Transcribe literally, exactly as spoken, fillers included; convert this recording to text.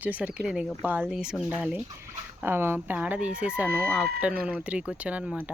వచ్చేసరికి నేను ఇక పాలు తీసి ఉండాలి. పేడ తీసేసాను. ఆఫ్టర్నూన్ త్రీకి వచ్చాను అనమాట.